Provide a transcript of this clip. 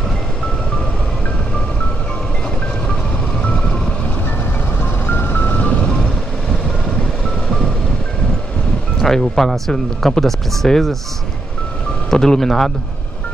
Aí o Palácio do Campo das Princesas, todo iluminado.